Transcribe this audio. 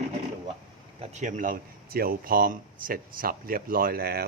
ตัวกระเทียมเราเจียวพร้อมเสร็จสับเรียบร้อยแล้ว